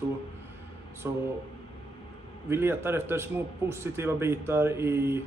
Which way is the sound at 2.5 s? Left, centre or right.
Centre.